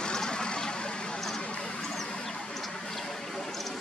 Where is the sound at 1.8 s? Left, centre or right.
Centre.